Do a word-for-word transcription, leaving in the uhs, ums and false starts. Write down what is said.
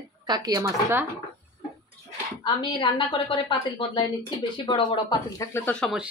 কাকিয়া মাছটা। আমি রান্না করে করে পাতিল বদলাই নিচ্ছি, বেশি বড় বড় পাতিল থাকলে তো সমস্যা।